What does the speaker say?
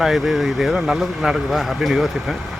இது ஏதோ நல்லதுக்கு நடக்குதா அப்படின்னு யோசிப்பேன்.